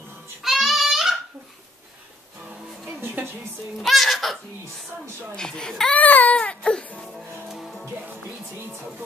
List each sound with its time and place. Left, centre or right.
0.4 s child singing: centre
3.2 s a sound: right
3.8 s speech: centre
5.3 s a child's voice: centre
5.9 s speech: left
7.0 s music: centre
8.5 s music: right